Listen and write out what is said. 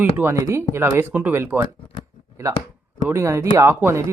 ఇటు అనేది ఇలా వేసుకుంటూ వెళ్ళిపోవాలి. ఇలా లోడింగ్ అనేది ఆకు అనేది.